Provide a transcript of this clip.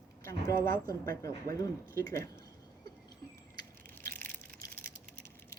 แต่งตัวว้าวเกินไปตลกวัยรุ่นคิดเลย